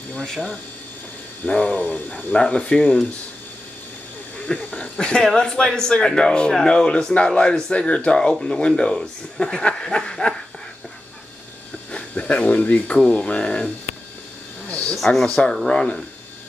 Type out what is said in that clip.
You want a shot? No, not the fumes. Yeah, let's light a cigarette. No, no, let's not light a cigarette till I open the windows. That wouldn't be cool, man. I'm gonna start running.